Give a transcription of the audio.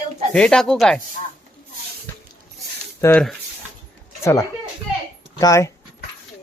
हे टाकू काय? तर चला, काय.